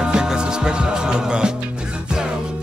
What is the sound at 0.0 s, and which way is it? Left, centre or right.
Music, centre.